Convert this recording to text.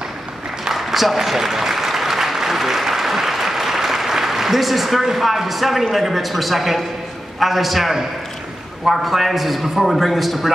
So, this is 35 to 70 megabits per second. As I said, our plans is before we bring this to production.